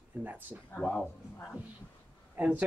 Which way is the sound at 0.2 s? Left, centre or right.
Right.